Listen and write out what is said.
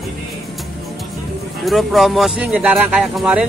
Suruh promosi nyedarang kayak kemarin.